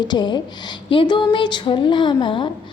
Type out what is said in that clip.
எதுவுமே சொல்லாமல்.